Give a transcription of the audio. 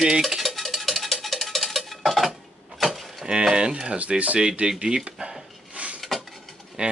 Shake. And, as they say, dig deep.